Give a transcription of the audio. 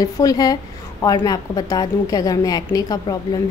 Helpful है। और मैं आपको बता दूं कि अगर हमें एक्ने का प्रॉब्लम।